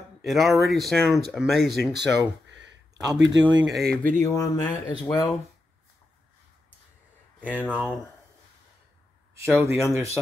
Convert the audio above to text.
It already sounds amazing, so I'll be doing a video on that as well. And I'll show the